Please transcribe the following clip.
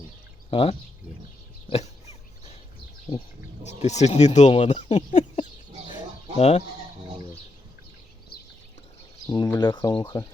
А? Ні. Ти сьогодні дома, да? А? Ну, бляха-муха.